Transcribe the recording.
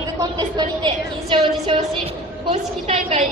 コンテストにて金賞を受賞し、公式大会。